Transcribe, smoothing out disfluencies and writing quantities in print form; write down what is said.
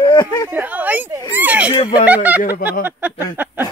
Ay. ¿Qué pasó? ¿Qué pasó?